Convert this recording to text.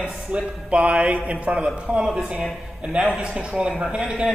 Slip by in front of the palm of his hand, and now he's controlling her hand again.